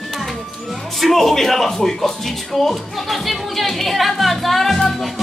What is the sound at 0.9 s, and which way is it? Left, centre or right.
Speech, centre.